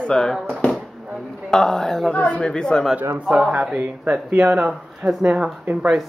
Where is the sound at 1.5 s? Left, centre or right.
Centre.